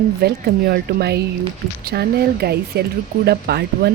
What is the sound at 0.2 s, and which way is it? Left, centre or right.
Speech, right.